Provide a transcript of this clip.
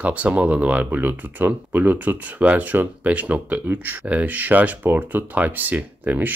Kapsama alanı var Bluetooth'un. Bluetooth versiyon 5.3, şarj portu Type-C demiş.